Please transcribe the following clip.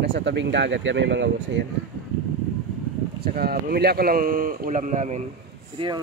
Nasa tabing dagat kami mga boss, ayan. Saka bumili ako ng ulam namin. Ito yung